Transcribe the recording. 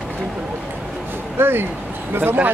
Ei,